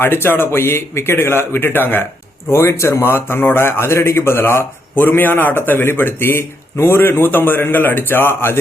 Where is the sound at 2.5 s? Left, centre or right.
Left.